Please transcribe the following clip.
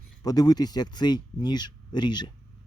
Подивитись, як цей ніж ріже.